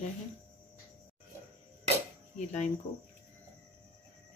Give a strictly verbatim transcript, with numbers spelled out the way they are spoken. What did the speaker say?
है ये लाइम को।